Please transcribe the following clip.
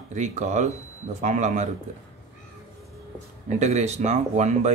Recall இந்த formula மாதிரி இருக்குது. Integration of 1 by